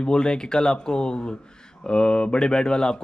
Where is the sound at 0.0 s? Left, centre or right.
Left.